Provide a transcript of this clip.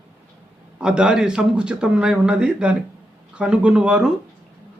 ఆ దారి సంకుచితమై ఉన్నది, దాన్ని కనుగొనువారు.